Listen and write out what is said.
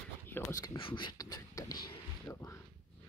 Jag ska nu fortsätta tvätta det. Ja.